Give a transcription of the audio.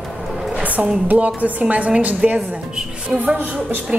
São blocos assim mais ou menos de 10 anos. Eu vejo a experiência.